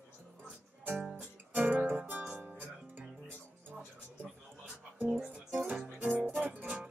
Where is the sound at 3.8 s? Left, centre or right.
Right.